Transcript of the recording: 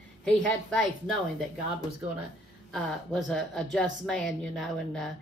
He had faith knowing that God was going to, was a just man, you know, and